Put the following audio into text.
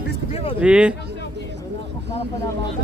Wie?